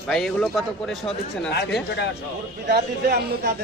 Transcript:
ভাই, এগুলো কত করে শ দিচ্ছেন আজকে?